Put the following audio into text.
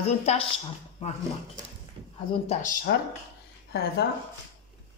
هذو نتاع الشهر، هذو نتاع الشهر. هذا.